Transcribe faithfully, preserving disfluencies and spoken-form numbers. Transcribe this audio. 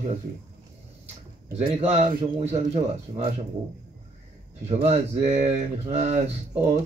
של התפילין. זה נקרא ושמרו ישראל בשבת. שמה שמרו? ששבת זה נכנס אות.